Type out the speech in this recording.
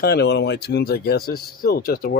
Kind of one of my tunes, I guess. It's still just a work.